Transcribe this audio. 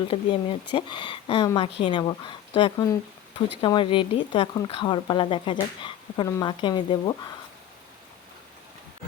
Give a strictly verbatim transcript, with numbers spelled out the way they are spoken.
দিয়ে আমি হচ্ছে মাখিয়ে নেব। তো এখন ফুচকা আমার রেডি। তো এখন খাওয়ার পালা, দেখা যাক। এখন মাকে আমি দেবো।